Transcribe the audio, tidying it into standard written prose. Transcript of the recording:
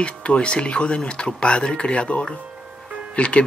Cristo es el Hijo de nuestro Padre Creador, el que